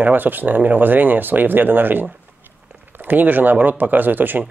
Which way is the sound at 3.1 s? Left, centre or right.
Right.